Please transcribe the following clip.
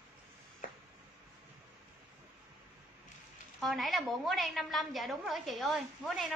Hồi nãy là bộ ngố đen 55, dạ đúng rồi chị ơi. Ngố đen.